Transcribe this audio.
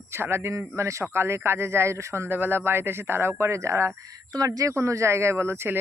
সারাদিন মানে সকালে কাজে যায়, সন্ধ্যাবেলা বাড়িতে এসে তারাও করে। যারা তোমার যে কোনো জায়গায় বলো, ছেলে।